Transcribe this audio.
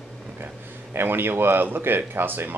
Okay. And when you look at Cal State